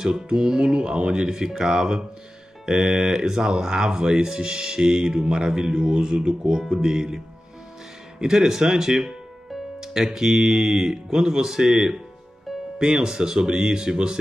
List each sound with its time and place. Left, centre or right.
0.0 s speech: centre
8.2 s speech: centre